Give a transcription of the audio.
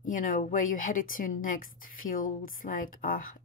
where you're headed to next feels like,